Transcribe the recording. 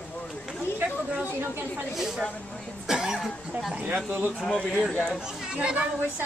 Careful, girls, you don't get in front of the picture. You have to look from over here, guys. You gotta go over.